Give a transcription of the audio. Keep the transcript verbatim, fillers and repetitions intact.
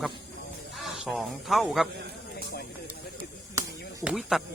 ครับ สองเท่าครับ อุ้ยตัด